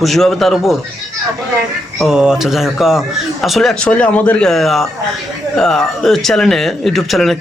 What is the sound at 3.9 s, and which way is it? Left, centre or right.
Speech, centre.